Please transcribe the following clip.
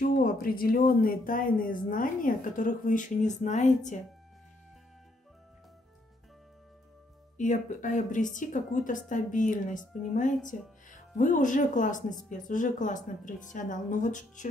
Определенные тайные знания, которых вы еще не знаете, и обрести какую-то стабильность, понимаете? Вы уже классный спец, уже классный профессионал, но вот